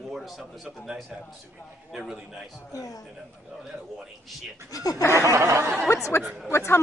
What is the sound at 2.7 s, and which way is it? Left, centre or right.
Speech, left.